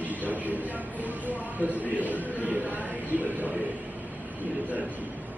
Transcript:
习教学。课程内容具有基本教练、体能战绩。